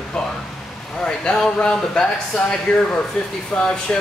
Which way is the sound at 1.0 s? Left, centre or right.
Centre.